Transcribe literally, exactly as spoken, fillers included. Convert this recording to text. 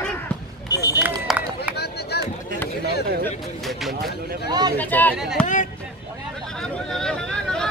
नाव काय हो?